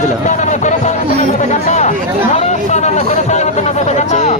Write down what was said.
స్థానంలో కొనసాగుతున్న జత కన్నా మూడో స్థానంలో కొనసాగుతున్న జత కన్నా.